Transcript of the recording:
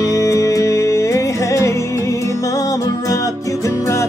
Hey, mama rock, you can rock.